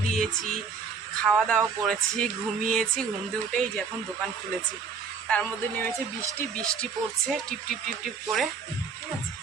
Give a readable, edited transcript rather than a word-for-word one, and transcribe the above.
দিয়েছি, খাওয়া দাওয়া করেছি, ঘুমিয়েছি। ঘুম দিয়ে উঠেই যে এখন দোকান খুলেছি। তার মধ্যে নেমেছে বৃষ্টি, বৃষ্টি পড়ছে টিপ টিপ টিপ টিপ করে, ঠিক আছে।